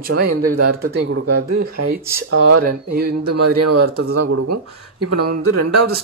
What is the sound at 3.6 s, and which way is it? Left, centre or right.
Speech, right.